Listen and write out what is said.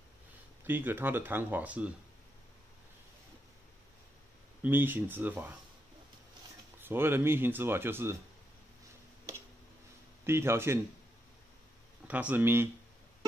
第一个，它的弹法是咪型指法。所谓的咪型指法就是第一条线它是咪。